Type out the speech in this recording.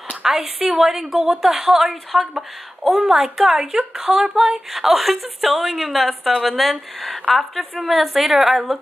I see white and gold. What the hell are you talking about? Oh my god, are you colorblind? I was just telling him that stuff, and then after a few minutes later, I looked.